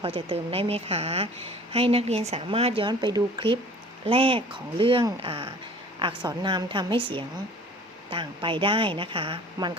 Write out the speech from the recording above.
พอจะเติมได้ไหมคะ ให้นักเรียนสามารถย้อนไปดูคลิปแรกของเรื่อง อักษรนำทำให้เสียง ต่างไปได้นะคะมัน